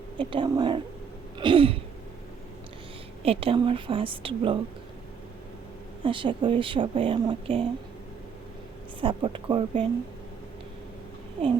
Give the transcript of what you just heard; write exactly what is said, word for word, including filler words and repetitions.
এটা আমার এটা আমার ফার্স্ট ব্লগ। আশা করি সবাই আমাকে সাপোর্ট করবেন।